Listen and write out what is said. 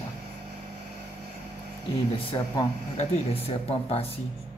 Et les serpents, regardez les serpents par-ci.